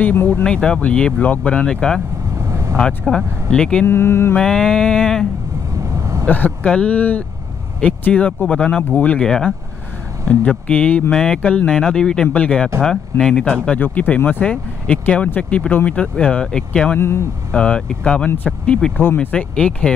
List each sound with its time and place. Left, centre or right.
0.0 s speech: left
0.4 s speech: centre
2.3 s vehicle: right
3.1 s speech: centre
3.8 s mantra: left
4.4 s speech: centre
5.8 s vehicle: right
6.2 s speech: left
9.2 s speech: centre
13.7 s speech: left